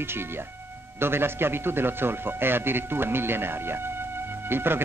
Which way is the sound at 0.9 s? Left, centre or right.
Right.